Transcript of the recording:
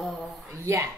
Yeah.